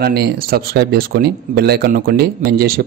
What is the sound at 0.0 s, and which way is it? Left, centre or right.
Speech, right.